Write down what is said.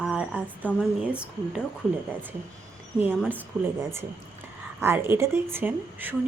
আর আজ তো আমার মেয়ের স্কুলটাও খুলে গেছে, মেয়ে আমার স্কুলে গেছে। আর এটা দেখছেন শনি।